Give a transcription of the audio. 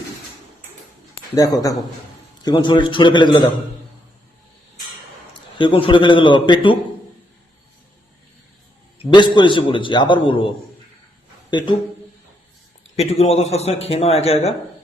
দেখো দেখো কিরকম ছুঁড়ে ছুঁড়ে ফেলে দিল, দেখো কিরকম ছুঁড়ে ফেলে দিল পেটুক। বেশ করেছি বলেছি, আবার বলবো, পেটুক, পেটুকের মতো সবসময় খেয়ে নাও একা একা।